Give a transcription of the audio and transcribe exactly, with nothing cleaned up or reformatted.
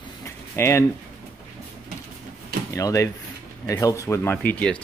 And, you know, they've, it helps with my P T S D.